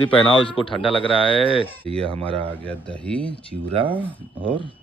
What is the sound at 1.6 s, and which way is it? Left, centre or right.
Speech, centre.